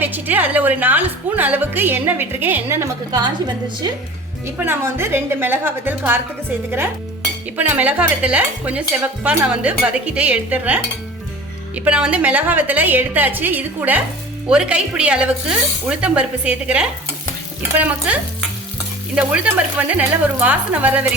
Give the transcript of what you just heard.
வச்சுட்டு அதில் ஒரு 4 ஸ்பூன் அளவுக்கு எண்ணெய் விட்டுருக்கேன். எண்ணெய் நமக்கு காஞ்சி வந்துருச்சு. இப்போ நம்ம வந்து 2 மிளகாய் வத்தல் காரத்துக்கு சேர்த்துக்கிறேன். இப்போ நான் மிளகாய் வத்தலை கொஞ்சம் செவப்பாக நான் வந்து வதக்கிட்டு எடுத்துடுறேன். இப்போ நான் வந்து மிளகாய் வத்தலை எடுத்தாச்சு. இது கூட ஒரு கைப்பிடி அளவுக்கு உளுத்தம்பருப்பு சேர்த்துக்கிறேன். இப்போ நமக்கு இந்த உளுத்தம்பருப்பு வந்து நல்ல ஒரு வாசனை வர்ற வரைக்கும்.